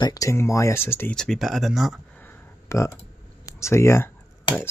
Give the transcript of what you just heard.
Expecting my SSD to be better than that, but so yeah, let's.